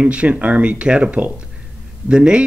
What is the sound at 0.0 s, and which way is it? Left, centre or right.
Speech, right.